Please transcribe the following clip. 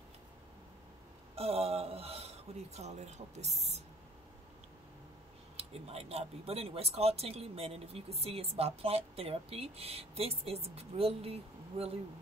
What do you call it? I hope it might not be. But anyway, it's called Tingly Mint, and if you can see, it's by Plant Therapy. This is really, really,